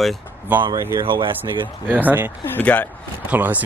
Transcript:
Vaughn right here, hoe ass nigga. You know what I'm saying? We got, hold on, let's see.